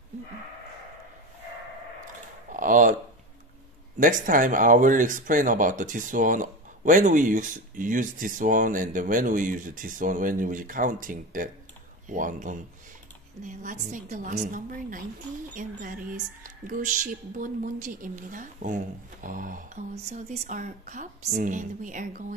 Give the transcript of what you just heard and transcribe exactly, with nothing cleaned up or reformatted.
Uh, next time I will explain about the this one, when we use use this one and then when we use this one, when we counting that one. Um, 네, let's take the last number, ninety, and that is 구십번 문제입니다. 어, 아, Oh, so these are cups, and we are going.